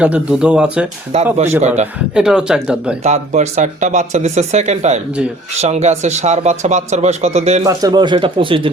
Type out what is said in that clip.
দুধও আছে। দাঁত বয়স কয়টা? এটারও 4 দাঁত ভাই। দাঁত বয়স 4টা, বাচ্চা দিছে সেকেন্ড টাইম। জি। সঙ্গে আছে ষাঁড় বাচ্চা, বাচ্চার বয়স কতদিন? বাচ্চার বয়স এটা 25 দিন।